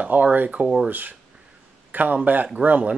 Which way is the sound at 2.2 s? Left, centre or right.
Right.